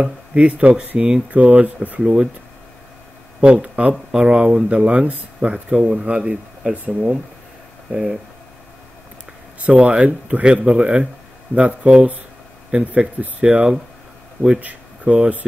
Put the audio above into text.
These toxins cause fluid built up around the lungs. راح تكون هذه السموم سوائل تحيط بالرئة that cause infected cell which cause.